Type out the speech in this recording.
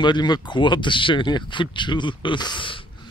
Намериме колата, ще е някакво чудо.